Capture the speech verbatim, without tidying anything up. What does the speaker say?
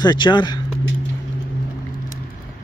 A echar.